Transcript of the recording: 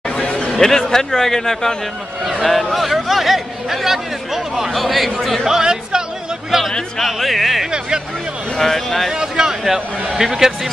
It is Pendragon, I found him. And oh, hey, Pendragon and Bolivar. Oh, hey, what's up? Oh, and Scott Lee. Look, we got Scott Lee, hey. We got three of them. All right, nice. Hey, how's it going? Yeah, people kept seeing